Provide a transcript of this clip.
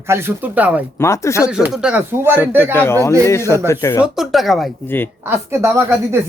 খালি 70 টাকা ভাই। মাত্র খালি 70 টাকা, সুপার ইনটেক। টাকা, only 70 টাকা। 70 টাকা ভাই। জি। আজকে ধামাকা দিতেছি।